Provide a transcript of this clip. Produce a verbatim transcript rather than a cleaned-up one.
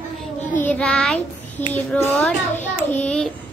He writes, he wrote, he.